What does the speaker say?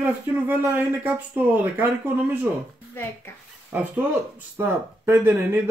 Γραφική νουβέλα είναι κάπου στο δεκάρικο νομίζω. 10. Αυτό στα 5,90.